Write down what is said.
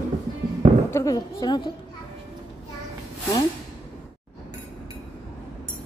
Otur kızım, sen otur. Hı?